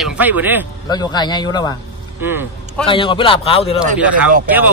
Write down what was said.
บั้งไฟบ่เนี่ย เราอยู่ค่ายใหญ่อยู่แล้วว่ะ ค่ายหยังก็พิราบขาวติแล้วว่ะ พิราบขาว แกบอ